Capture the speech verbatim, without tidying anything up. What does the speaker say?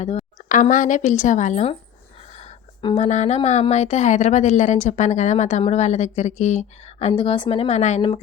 అమ్మ అనే పిలిచేవాళ్ళం. మా నాన్న మా అమ్మ అయితే హైదరాబాద్ వెళ్ళారని చెప్పాను కదా మా తమ్ముడు వాళ్ళ దగ్గరికి. అందుకోసమని మా నాయనమ్మకి.